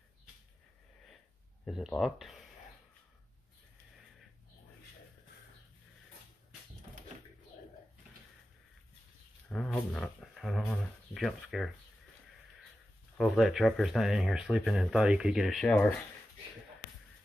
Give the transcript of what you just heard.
Is it locked? I hope not. I don't want to jump scare. Hopefully that trucker's not in here sleeping and thought he could get a shower.